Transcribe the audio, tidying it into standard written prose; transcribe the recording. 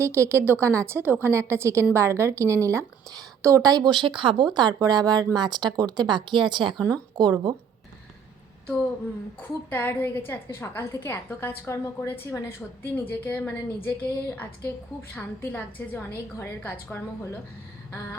কেকের দোকান আছে, তো ওখানে একটা চিকেন বার্গার কিনে নিলাম। তো ওটাই বসে খাবো, তারপরে আবার মাছটা করতে বাকি আছে এখনও, করব। তো খুব টায়ার্ড হয়ে গেছে আজকে সকাল থেকে এত কাজকর্ম করেছি, মানে সত্যি নিজেকে আজকে খুব শান্তি লাগছে যে অনেক ঘরের কাজকর্ম হলো।